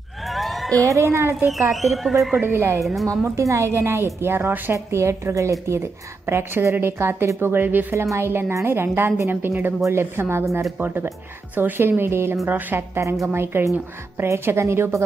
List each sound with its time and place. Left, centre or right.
0.3 s a sound: centre
0.8 s a woman's voice: right
1.5 s speech: centre
2.4 s a woman's voice: right
3.3 s a woman's voice: right
4.7 s a woman's voice: right
7.9 s a woman's voice: right
12.4 s a woman's voice: right